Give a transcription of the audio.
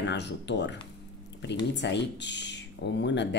În ajutor. Primiți aici o mână de